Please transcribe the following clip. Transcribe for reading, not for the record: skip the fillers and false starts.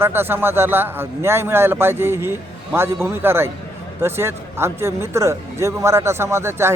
मराठा समाजाला न्याय मिळायला पाहिजे ही माझी भूमिका राहील. तसेच आमचे मित्र जे बी मराठा समाजाचे आहेत.